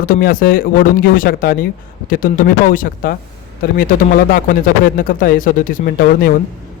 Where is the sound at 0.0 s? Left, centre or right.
Left.